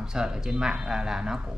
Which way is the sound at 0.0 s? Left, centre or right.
Centre.